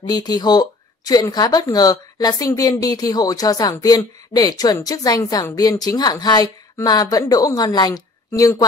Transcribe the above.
Đi thi hộ. Chuyện khá bất ngờ là sinh viên đi thi hộ cho giảng viên để chuẩn chức danh giảng viên chính hạng 2 mà vẫn đỗ ngon lành. Nhưng qua